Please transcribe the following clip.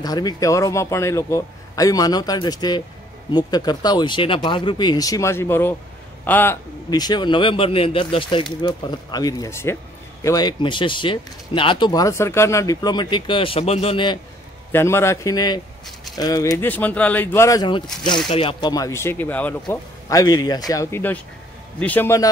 ધાર્મિક તહેવારોમાં પણ એ લોકો આવી માનવતાની દ્રષ્ટિએ મુક્ત કરતા હોય છે. એના ભાગરૂપે 80 માછીમારો આ ડિસેમ્બર નવેમ્બરની અંદર 10 તારીખ પરત આવી રહ્યા છે એવા એક મેસેજ છે. અને આ તો ભારત સરકારના ડિપ્લોમેટિક સંબંધોને ધ્યાનમાં રાખીને વિદેશ મંત્રાલય દ્વારા જાણકારી આપવામાં આવી છે કે ભાઈ, આવા લોકો આવી રહ્યા છે આવતી 10 ડિસેમ્બરના.